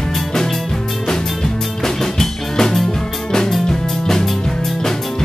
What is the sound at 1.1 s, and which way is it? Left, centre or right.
Drum kit, centre.